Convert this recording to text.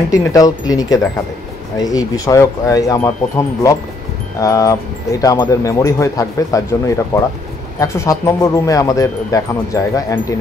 Antenatal ক্লিনিকে দেখাতে। এই বিষয়ক আমার প্রথম ব্লগ, এটা আমাদের মেমোরি হয়ে থাকবে, তার জন্য এটা করা। 107 নম্বর রুমে আমাদের দেখানোর জায়গা।